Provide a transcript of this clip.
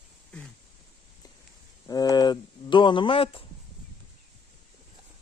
Дон Мед.